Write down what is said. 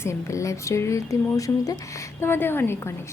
Simple lifestyle মৌসুমিতে তোমাদের অনেক অনেক।